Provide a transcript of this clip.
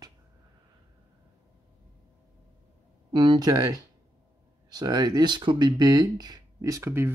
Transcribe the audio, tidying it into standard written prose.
Okay. So this could be big. This could be